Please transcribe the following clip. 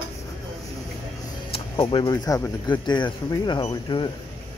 Hope everybody's having a good day. As for me, you know how we do it.